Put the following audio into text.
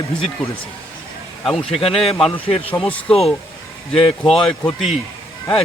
Visit করেছি এবং সেখানে মানুষের সমস্ত যে ক্ষয় ক্ষতি, হ্যাঁ।